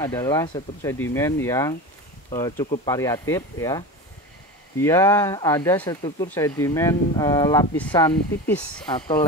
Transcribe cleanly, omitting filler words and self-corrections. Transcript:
Adalah struktur sedimen yang cukup variatif ya. Dia ada struktur sedimen lapisan tipis atau